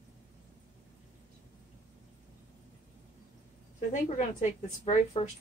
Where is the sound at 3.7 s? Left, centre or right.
Left.